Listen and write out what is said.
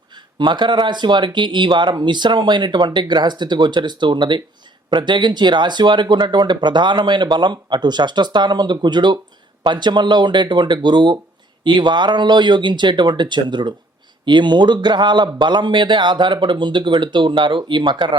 మకర రాశి వారికి ఈ వారం మిశ్రమమైనటువంటి గ్రహస్థితి గోచరిస్తూ ఉన్నది. ప్రత్యేకించి ఈ రాశి వారికి ఉన్నటువంటి ప్రధానమైన బలం అటు షష్ఠ స్థానమందు కుజుడు, పంచమంలో ఉండేటువంటి గురువు, ఈ వారంలో యోగించేటువంటి చంద్రుడు. ఈ మూడు గ్రహాల బలం మీదే ఆధారపడి ముందుకు వెళుతూ ఉన్నారు ఈ మకర.